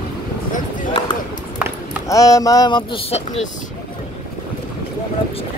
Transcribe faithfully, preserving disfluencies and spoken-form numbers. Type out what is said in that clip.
Um, um, I'm just setting this.